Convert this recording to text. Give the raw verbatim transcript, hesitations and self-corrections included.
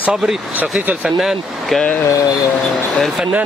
صبري شقيق الفنان الفنان.